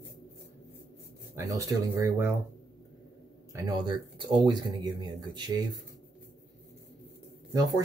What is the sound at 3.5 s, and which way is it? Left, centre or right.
Speech, centre.